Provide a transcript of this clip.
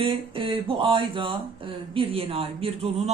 Ve bu ayda bir yeni ay, bir dolunay.